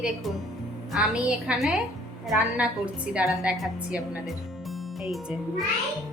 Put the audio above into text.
দেখুন আমি এখানে রান্না করছি, দাঁড়ান দেখাচ্ছি আপনাদের। এই যে।